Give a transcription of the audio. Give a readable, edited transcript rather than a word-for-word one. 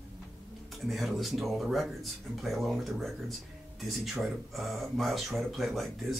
And they had to listen to all the records and play along with the records. Miles tried to play it like Dizzy.